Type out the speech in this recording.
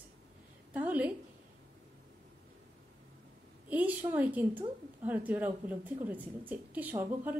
তাহলে এই সময় কিন্তু ভারতীয়রা উপলব্ধি করেছিল যে একটি সর্বভারতীয়।